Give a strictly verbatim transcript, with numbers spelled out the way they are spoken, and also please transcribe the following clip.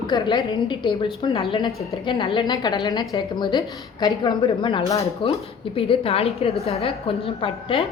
குக்கரில் ரெண்டு table spoon நல்லெண்ணெய் சேர்த்துருக்கேன். நல்லெண்ணெய் கடலெண்ணெய் சேர்க்கும்போது கறி குழம்பு ரொம்ப நல்லாயிருக்கும். இப்போ இது தாளிக்கிறதுக்காக கொஞ்சம் பட்டை.